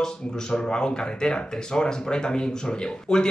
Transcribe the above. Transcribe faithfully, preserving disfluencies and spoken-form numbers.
Incluso lo hago en carretera, tres horas y por ahí también incluso lo llevo. Última